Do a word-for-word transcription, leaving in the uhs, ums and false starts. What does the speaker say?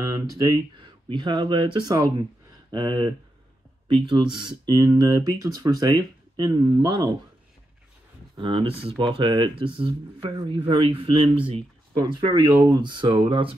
And today we have uh, this album, uh, Beatles in uh, Beatles for Sale in mono. And this is what uh, this is very, very flimsy, but it's very old, so that's